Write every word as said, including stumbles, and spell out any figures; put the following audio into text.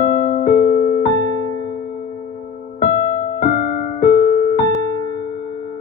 (no speech)